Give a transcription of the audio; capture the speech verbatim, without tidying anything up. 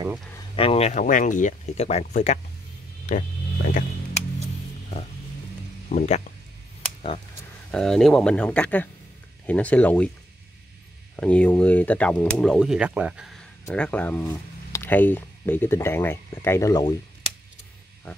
Ăn không ăn gì á, thì các bạn phải cắt nha, bạn cắt. Đó. Mình cắt. Đó. À, nếu mà mình không cắt á, thì nó sẽ lụi. Nhiều người ta trồng húng lủi thì rất là rất là hay bị cái tình trạng này là cây nó lụi. Đó.